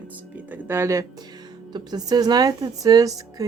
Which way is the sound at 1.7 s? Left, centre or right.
Right.